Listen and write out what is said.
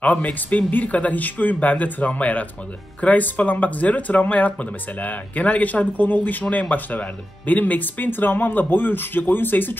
Abi Max Payne 1 kadar hiçbir oyun bende travma yaratmadı. Crysis falan bak zerre travma yaratmadı mesela. Genel geçer bir konu olduğu için onu en başta verdim. Benim Max Payne travmamla boy ölçecek oyun sayısı.